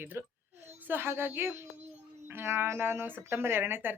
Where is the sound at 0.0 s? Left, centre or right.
Right.